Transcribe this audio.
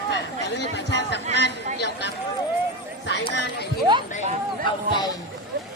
ค่ะก็เลยประชาสัมพันธ์เกี่ยวกับ สายงานให้พี่น้องได้เข้าใจ